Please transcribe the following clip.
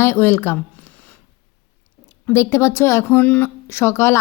Welcome. দেখতে পাচ্ছ এখন সকাল।